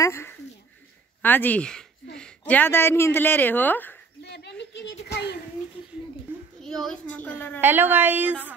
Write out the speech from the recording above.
हाँ जी, ज्यादा नींद ले रहे हो। Hello guys.